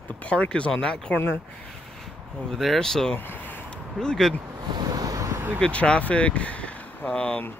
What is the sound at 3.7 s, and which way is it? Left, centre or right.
Speech, centre.